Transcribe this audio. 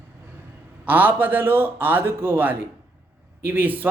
ఆపదలో ఆదుకోవాలి. ఇవి.